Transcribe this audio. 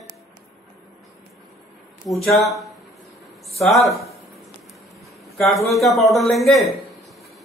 पूछा, sir cockroach का powder लेंगे?